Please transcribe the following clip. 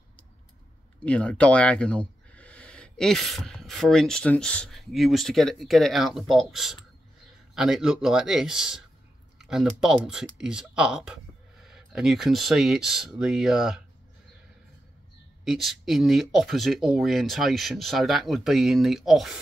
you know, diagonal. If, for instance, you was to get it out of the box and it looked like this, and the bolt is up, and you can see it's in the opposite orientation, so that would be in the off.